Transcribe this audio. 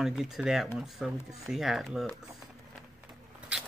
Want to get to that one so we can see how it looks.